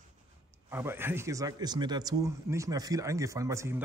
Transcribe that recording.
Aber ehrlich gesagt ist mir dazu nicht mehr viel eingefallen, was ich ihm